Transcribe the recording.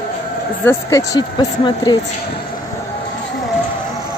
Заскочить, посмотреть.